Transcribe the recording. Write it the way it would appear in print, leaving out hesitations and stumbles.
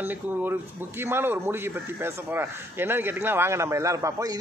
இன்னைக்கு ஒரு முக்கியமான ஒரு மூலிகை பற்றி பேச போகிறோம். என்னன்னு கேட்டிங்கன்னா வாங்க நம்ம எல்லாரும் பார்ப்போம்.